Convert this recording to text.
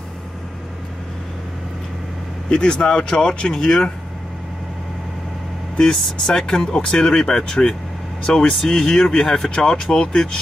It is now charging here this second auxiliary battery. So we see here we have a charge voltage.